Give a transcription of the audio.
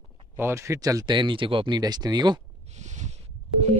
और फिर चलते हैं नीचे को अपनी डेस्टिनी को।